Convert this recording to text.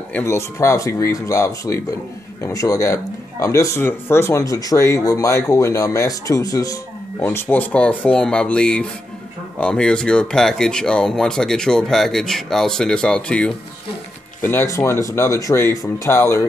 Envelopes for privacy reasons, obviously, but I'm gonna show I got. This is the first one is a trade with Michael in Massachusetts on Sportscard Forum, I believe. Here's your package. Once I get your package, I'll send this out to you. The next one is another trade from Tyler.